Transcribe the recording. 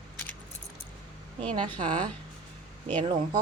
นี่นะคะ เหรียญหลวงพ่อ